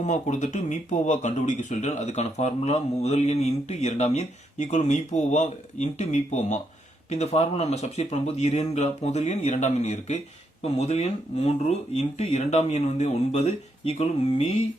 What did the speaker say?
கொடுத்துட்டு மீப்போவா கண்டுபிடிக்க சொல்லிட்டால் அதுக்கான ஃபார்முலா முதல் எண் இன்ட்டு இரண்டாம் எண் ஈக்குவல் மீப்போவா இன்ட்டு மீப்போமா. இப்போ இந்த ஃபார்முலா நம்ம சப்ஸ்டிட் பண்ணும்போது இரு எண்களா முதல் எண் இரண்டாம் எண் இருக்கு. இப்போ முதல் எண் 3 இன்ட்டு இரண்டாம் எண் வந்து 9 ஈக்குவல் மீ.